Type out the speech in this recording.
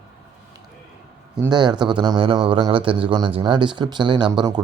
இந்த இடத்த பற்றின மேலும் விவரங்களை தெரிஞ்சுக்கணும்னு நினச்சிங்கன்னா டிஸ்கிரிப்ஷன்லேயே நம்பரும்.